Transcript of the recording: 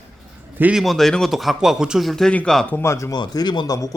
대리몬다 이런 것도 갖고 와 고쳐줄 테니까 돈만 주면 대리몬다 못.